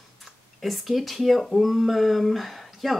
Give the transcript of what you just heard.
Es geht hier um, ja,